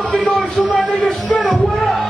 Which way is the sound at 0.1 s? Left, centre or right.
Centre.